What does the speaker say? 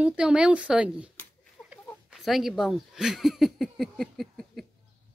Mundo tem o mesmo sangue. Sangue bom.